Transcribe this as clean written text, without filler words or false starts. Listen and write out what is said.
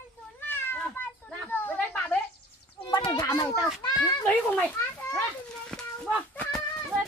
Nào, về đây bà bế. Không bắt được gà mày tao lấy của mày. Hả? Vâng.